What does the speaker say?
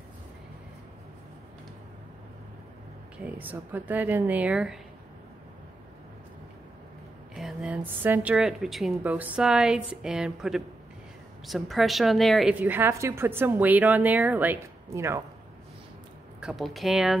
Okay, so put that in there. And then center it between both sides and put some pressure on there. If you have to, put some weight on there, like, you know, a couple cans.